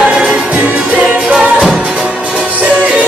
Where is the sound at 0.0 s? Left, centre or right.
Centre.